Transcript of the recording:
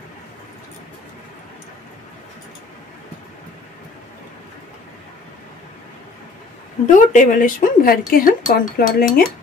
2 table spoon भर के हम कॉर्नफ्लोर लेंगे।